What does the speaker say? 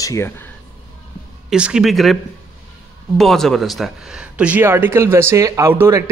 अच्छी है, इसकी भी ग्रिप बहुत ज़बरदस्त है। तो ये आर्टिकल वैसे आउटडोर।